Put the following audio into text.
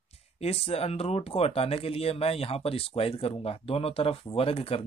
इस under root को हटाने के लिए मैं यहाँ पर स्क्वायर करूंगा, दोनों तरफ वर्ग।